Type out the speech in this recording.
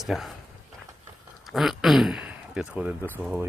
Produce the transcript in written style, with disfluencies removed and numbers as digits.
Підходить до свого.